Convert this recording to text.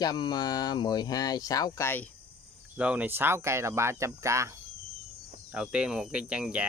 112 6 cây. Lô này 6 cây là 300k. Đầu tiên một cây chân vàng.